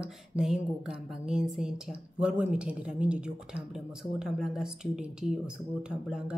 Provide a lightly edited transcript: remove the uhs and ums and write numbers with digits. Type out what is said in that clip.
Naye ng'ogamba ngenze ntya? Waliwo emitendera mingi egy'okutambulamu. Osobola otambula nga student, osobola otambula nga.